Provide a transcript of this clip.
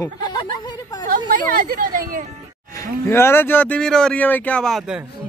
हम वहीं हाजिर हो जाएंगे। अरे ज्योति भी रो रही है भाई, क्या बात है।